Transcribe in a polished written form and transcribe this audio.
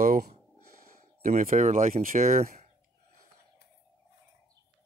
Do me a favor, like and share.